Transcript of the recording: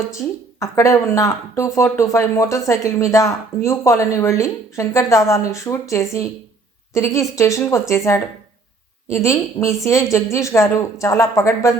వచ్చి అక్కడే ఉన్న 2425 మోటార్ సైకిల్ మీద న్యూ కాలనీ వెళ్ళి శంకర్ దాదాని షూట్ చేసి తిరిగి స్టేషన్కి వచ్చేశాడు. ఇది మీ సిఐ జగదీష్ గారు చాలా పగడ్బందీ.